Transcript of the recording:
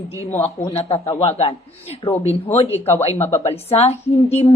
Hindi mo ako natatawagan. Robin Hood, ikaw ay mababalisa, hindi mo